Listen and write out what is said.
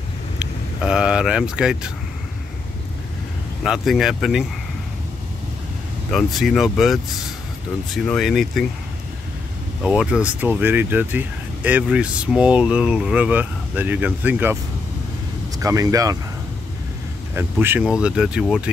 Ramsgate, nothing happening. Don't see no birds, don't see no anything. The water is still very dirty. Every small little river that you can think of is coming down and pushing all the dirty water.